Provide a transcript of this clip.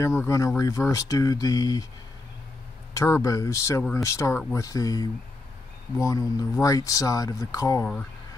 Then we're going to reverse do the turbos. So we're going to start with the one on the right side of the car.